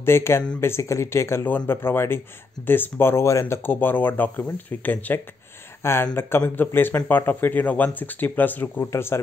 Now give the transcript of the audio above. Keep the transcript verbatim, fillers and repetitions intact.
They can basically take a loan by providing this borrower and the co-borrower documents. We can check. And coming to the placement part of it, you know, one sixty plus recruiters are